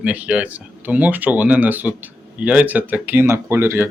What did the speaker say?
Них яйця, тому що вони несуть яйця такі на колір, як.